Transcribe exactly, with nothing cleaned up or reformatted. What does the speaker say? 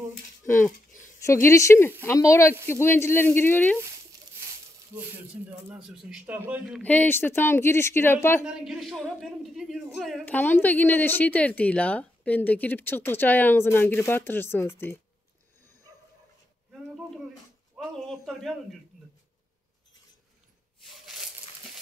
Hı. Şu girişi mi? Ama oraya güvencilerin giriyor ya. Yok ya sen de Allah'ın seversen işte buraya diyorum. He işte tamam giriş girer bak. Güvencilerin girişi oraya, benim dediğim yer buraya. Tamam da yine de şey der değil ha. Ben de girip çıktıkça ayağınızla girip batırırsınız diye. Yanına doldur orayı. Al o otları bir an önce üstünde.